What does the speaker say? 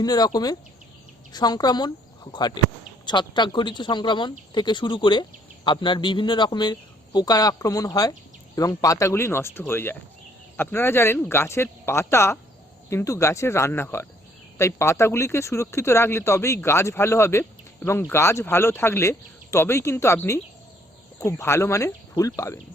বিভিন্ন রকমের সংক্রমণ ঘটে। ছত্রাকঘটিত সংক্রমণ থেকে শুরু করে আপনার বিভিন্ন রকমের পোকার আক্রমণ হয় এবং পাতাগুলি নষ্ট হয়ে যায়। আপনারা জানেন গাছের পাতা কিন্তু গাছের রান্নাঘর, তাই পাতাগুলিকে সুরক্ষিত রাখলে তবেই গাছ ভালো হবে এবং গাছ ভালো থাকলে তবেই কিন্তু আপনি খুব ভালো মানের ফুল পাবেন।